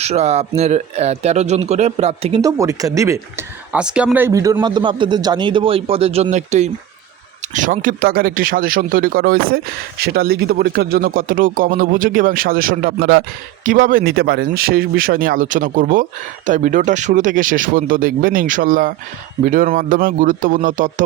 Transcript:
আপনার 13 জন করে প্রার্থী কিন্তু পরীক্ষা দিবে। আজকে আমরা এই ভিডিওর মাধ্যমে আপনাদের জানিয়ে দেবো এই পদের জন্য একটি সংক্ষিপ্ত আকারে একটি সাজেশন তৈরি করা হয়েছে, সেটা লিখিত পরীক্ষার জন্য কতটুকু কমন উপযোগী এবং সাজেশনটা আপনারা কিভাবে নিতে পারেন সেই বিষয় নিয়ে আলোচনা করব। তাই ভিডিওটা শুরু থেকে শেষ পর্যন্ত দেখবেন। ইনশাল্লাহ ভিডিওর মাধ্যমে গুরুত্বপূর্ণ তথ্য।